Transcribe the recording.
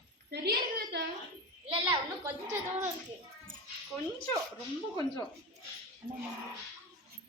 சரியா இருக்குதா? இல்ல இல்ல, இன்னும் கொஞ்சம் தூரம் இருக்கு. கொஞ்சம், ரொம்ப கொஞ்சம்.